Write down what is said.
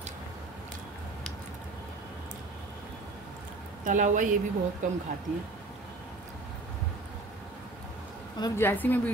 तला हुआ ये भी बहुत कम खाती है। मतलब जैसी मैं।